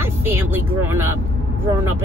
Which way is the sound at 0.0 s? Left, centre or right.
Centre.